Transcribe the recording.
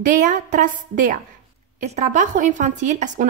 Día tras día. El trabajo infantil es una.